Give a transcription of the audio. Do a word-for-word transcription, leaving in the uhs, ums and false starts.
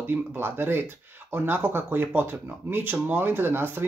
Vlada red. Onako kako je potrebno. Mićo, molim te da nastavimo.